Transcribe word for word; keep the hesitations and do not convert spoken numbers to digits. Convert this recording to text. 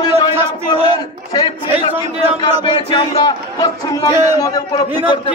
শাস্তি হোক। সেই সঙ্গে আমরা বলছি আমরা পশ্চিমবঙ্গের মধ্যে উপলব্ধি করতে।